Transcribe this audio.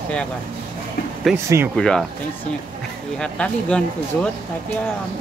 Agora. Tem 5 já. Tem 5. E já tá ligando pros outros, tá aqui.